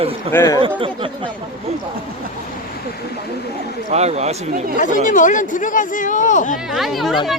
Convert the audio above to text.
네. 아이고, 아쉽네. 가수님 얼른 들어가세요. 아니, 오랜만에.